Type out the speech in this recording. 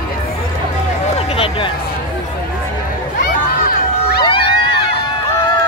Look at that dress.